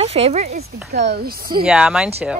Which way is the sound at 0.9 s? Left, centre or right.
Right.